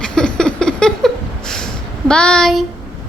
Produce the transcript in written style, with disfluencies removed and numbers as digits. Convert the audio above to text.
Bye.